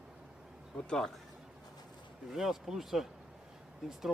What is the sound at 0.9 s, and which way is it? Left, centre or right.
Speech, centre.